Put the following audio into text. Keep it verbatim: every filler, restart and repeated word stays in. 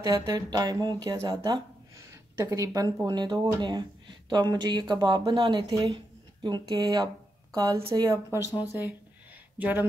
आते आते टाइम हो गया ज़्यादा, तकरीबन पौने दो हो रहे हैं। तो अब मुझे ये कबाब बनाने थे क्योंकि अब कल से या परसों से जो।